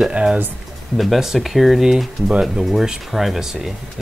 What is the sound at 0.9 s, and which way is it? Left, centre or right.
Speech, centre.